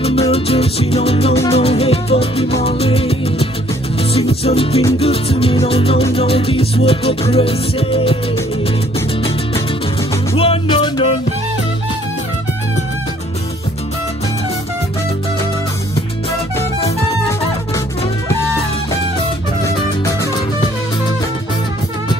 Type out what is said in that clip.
Emergency, no, no, no, hey, Bobby Marley. Sing something good to me, no, no, no, this will go crazy. Oh, no, no, no.